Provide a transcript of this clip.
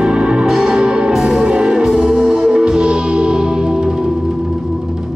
(no speech)